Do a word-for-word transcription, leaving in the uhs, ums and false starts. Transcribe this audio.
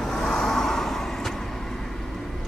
(no speech)